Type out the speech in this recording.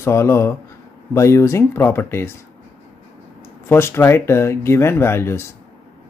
Solve by using properties. First write given values.